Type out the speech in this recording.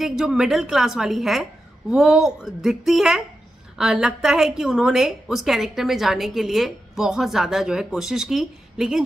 एक जो middle class वाली है वो दिखती है, लगता है कि उन्होंने उस कैरेक्टर में जाने के लिए बहुत ज़्यादा जो है कोशिश की, लेकिन।